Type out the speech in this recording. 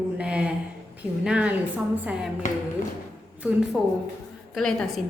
ดูแลผิวหน้าหรือซ่อมแซมหรือ ฟื้นฟู ก็เลยตัดสิน